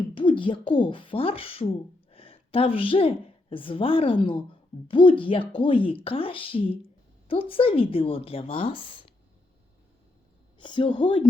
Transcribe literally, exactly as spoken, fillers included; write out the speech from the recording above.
Будь-якого фаршу та вже зварено будь-якої каші, то це відео для вас. Сьогодні.